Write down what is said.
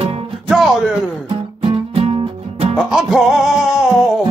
Jordan, I'm Paul.